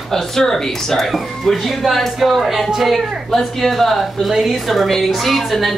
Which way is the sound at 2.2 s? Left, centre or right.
Centre.